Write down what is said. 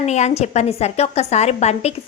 అన్నయ్య అని చెప్పనేసరికి ఒక్కసారి బంటికి.